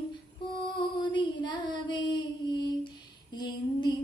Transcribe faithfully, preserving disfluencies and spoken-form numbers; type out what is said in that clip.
പൂനിലാവേ. എന്നി.